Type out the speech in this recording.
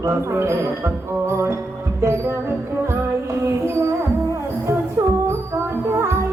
ว่าแม่บังอ่อนจะรักใคร เลิกเจ้าชู้ก่อนได้